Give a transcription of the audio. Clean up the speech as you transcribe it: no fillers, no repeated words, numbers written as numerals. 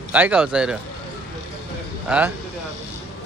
काय गावचा आहे रे? हा.